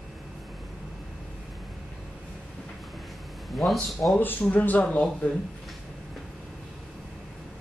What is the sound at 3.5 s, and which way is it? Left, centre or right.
Speech, centre.